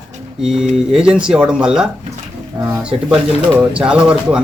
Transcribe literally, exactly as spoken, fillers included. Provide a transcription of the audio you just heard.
ఈ ఏజెన్సీ అవ్వడం వల్ల శెట్టిబలిజల్లో చాలా వరకు.